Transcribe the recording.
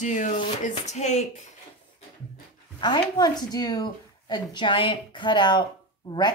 Do is take, I want to do a giant cutout.